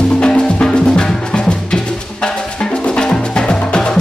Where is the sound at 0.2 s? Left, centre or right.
Centre.